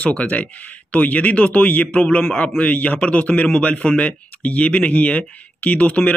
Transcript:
Show कर जाए। तो यदि दोस्तों ये प्रॉब्लम आप यहाँ पर दोस्तों मेरे मोबाइल फ़ोन में ये भी नहीं है कि दोस्तों मेरा।